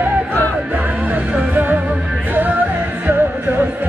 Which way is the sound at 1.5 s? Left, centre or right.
Right.